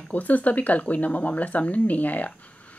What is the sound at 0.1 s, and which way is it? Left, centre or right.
Speech, left.